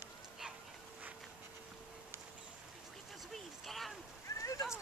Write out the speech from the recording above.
Go get those weaves. Get 'em. Go.